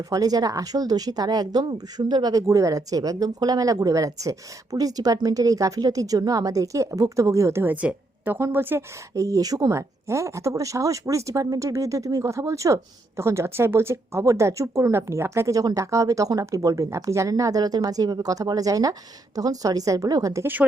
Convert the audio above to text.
ফলে যারা আসল দোষী তারা একদম সুন্দরভাবে ঘুরে বেড়াচ্ছে, একদম খোলামেলা ঘুরে বেড়াচ্ছে। পুলিশ ডিপার্টমেন্টের এই গাফিলতির জন্য আমাদেরকে ভুক্তভোগী হতে হয়েছে। তখন বলছে এই সুকুমার, হ্যাঁ এত বড় সাহস, পুলিশ ডিপার্টমেন্টের বিরুদ্ধে তুমি কথা বলছো? তখন জজ সাহেব বলছে, খবরদার চুপ করুন আপনি, আপনাকে যখন ডাকা হবে তখন আপনি বলবেন, আপনি জানেন না আদালতের মাঝে এইভাবে কথা বলা যায় না। তখন সরি স্যার বলে ওখান থেকে সরে।